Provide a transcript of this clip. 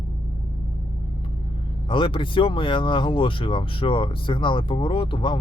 Але при цьому я наголошую вам, що сигнали повороту вам